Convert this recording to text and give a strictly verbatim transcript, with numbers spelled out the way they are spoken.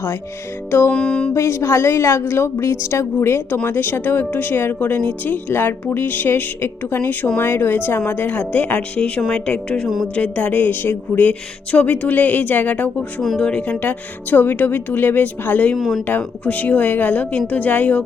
হয়। তো বেশ ভালোই লাগলো ব্রিজটা ঘুরে, তোমাদের সাথেও একটু শেয়ার করে নিচ্ছি। আর পুরীর শেষ একটুখানি সময় রয়েছে আমাদের হাতে, আর সেই সময়টা একটু সমুদ্রের ধারে এসে ঘুরে ছবি তুলে, এই জায়গাটাও খুব সুন্দর, এখানটা ছবি টবি তুলে বেশ ভালোই মনটা খুশি হয়ে গেল। কিন্তু যাই হোক।